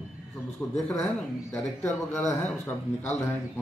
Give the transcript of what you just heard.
सब उसको देख रहे हैं ना, डायरेक्टर वगैरह है, उसका निकाल रहे हैं कि।